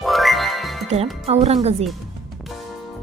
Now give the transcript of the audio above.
ഉത്തരം ഔറംഗസേബ്.